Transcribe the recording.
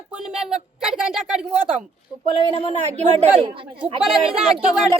మేము ఎక్కడికంటే అక్కడికి పోతాం. కుప్పల మీద మొన్న అగ్గి పడ్డది. కుప్పల మీద అగ్గి పడితే.